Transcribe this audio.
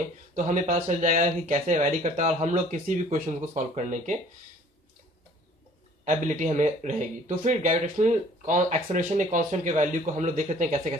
तो हमें पता चल जाएगा कि कैसे वैरी करता है और हम लोग किसी भी क्वेश्चन को सॉल्व करने के एबिलिटी हमें रहेगी। तो फिर ग्रेविटेशनल एक्सेलरेशन के कांस्टेंट के वैल्यू को हम लोग देख लेते हैं कैसे कैसे।